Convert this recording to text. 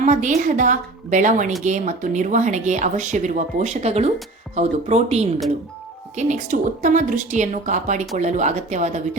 ನಮ್ಮ ದೇಹದ ಬೆಳವಣಿಗೆ ಮತ್ತು ನಿರ್ವಹಣೆಗೆ ಅವಶ್ಯವಿರುವ ಪೋಷಕಗಳು, ಹೌದು, ಪ್ರೋಟೀನ್ಗಳು. ಓಕೆ, ನೆಕ್ಸ್ಟ್ ಉತ್ತಮ ದೃಷ್ಟಿಯನ್ನು ಕಾಪಾಡಿಕೊಳ್ಳಲು ಅಗತ್ಯವಾದ.